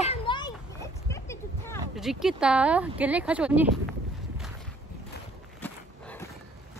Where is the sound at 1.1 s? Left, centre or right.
Centre.